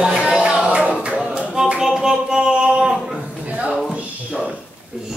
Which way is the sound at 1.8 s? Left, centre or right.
Centre.